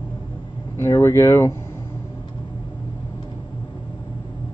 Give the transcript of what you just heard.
There we go.